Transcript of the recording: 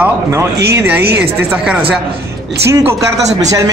¿No? Y de ahí estas cartas, o sea, 5 cartas especialmente.